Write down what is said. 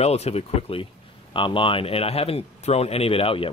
Relatively quickly online, and I haven't thrown any of it out yet.